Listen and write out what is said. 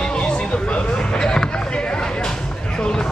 You see the photo?